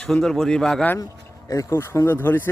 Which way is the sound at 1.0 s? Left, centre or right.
Left.